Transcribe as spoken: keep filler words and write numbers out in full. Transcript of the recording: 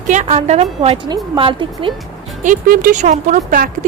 Underarm whitening multi cream. এই ক্রিমটি সম্পূর্ণ প্রাকৃতিক।